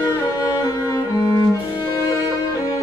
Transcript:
(no speech)